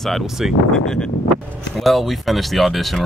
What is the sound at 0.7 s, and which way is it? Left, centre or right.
Speech, centre.